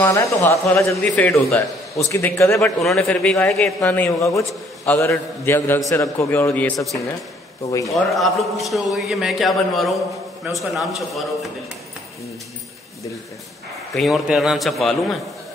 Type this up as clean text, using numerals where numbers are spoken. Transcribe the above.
है तो हाथ वाला जल्दी फेड होता है, उसकी दिक्कत है। बट उन्होंने फिर भी कहा है कि इतना नहीं होगा कुछ, अगर ढक ढक से रखोगे और ये सब सीन है तो वही। और आप लोग पूछ रहे होगे कि मैं क्या बनवा रहा हूँ, मैं उसका नाम छपवा रहा हूँ दिल दिल पे। कहीं और तेरा नाम छपवा लूँ मैं?